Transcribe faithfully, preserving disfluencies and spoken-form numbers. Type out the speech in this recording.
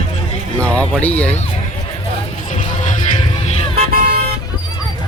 નાવા પડી જાય.